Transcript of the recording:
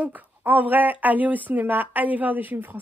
Donc en vrai, allez au cinéma, allez voir des films français.